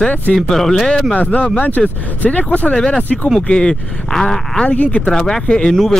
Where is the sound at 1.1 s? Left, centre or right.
Left.